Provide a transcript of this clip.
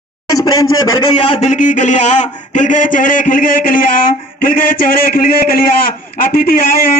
प्रेम से भर गई आज दिल की गलियां, खिल गए चेहरे खिल गए कलियां, खिल गए चेहरे खिल गए कलियां। अतिथि आए हैं।